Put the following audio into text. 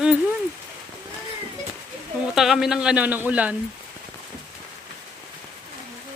Pumunta kami ng ano, ng ulan.